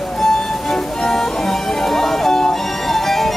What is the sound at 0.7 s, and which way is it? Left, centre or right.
Music, centre.